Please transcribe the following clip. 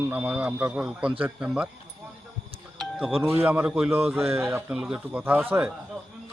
আমরা পঞ্চায়েত মেম্বার, তখন ওই আমার কইলো যে আপনার লোক একটু কথা আছে।